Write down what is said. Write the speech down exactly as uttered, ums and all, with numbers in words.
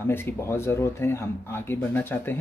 हमें इसकी बहुत ज़रूरत है, हम आगे बढ़ना चाहते हैं।